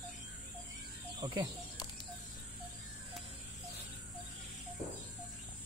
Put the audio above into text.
Okay.